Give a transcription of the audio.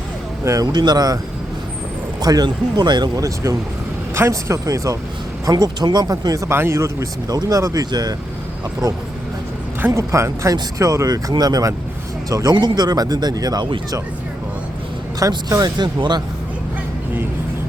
네, 우리나라 관련 홍보나 이런 거는 지금 타임스퀘어 통해서 광고 전광판 통해서 많이 이루어지고 있습니다. 우리나라도 이제 앞으로 한국판 타임스퀘어를 강남에 영동대로에 만든다는 얘기가 나오고 있죠. 타임스퀘어는 하여튼 워낙 이